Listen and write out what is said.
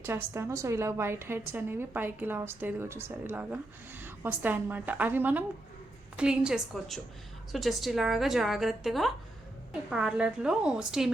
చేస్తాను. సో ఇలా white heads అనేవి పైకి ఇలా వస్తాయి, ఇదిగో చూసారు, ఇలాగా వస్తాయన్నమాట. అవి మనం క్లీన్ చేసుకోవచ్చు. సో జస్ట్ ఇలాగా జాగ్రత్తగా పార్లర్లో స్టీమింగ్.